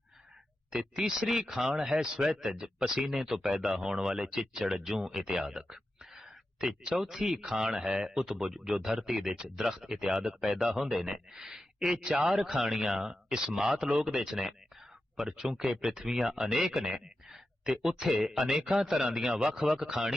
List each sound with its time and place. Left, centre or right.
0.7 s speech: centre
4.8 s a sound: centre
7.0 s speech: centre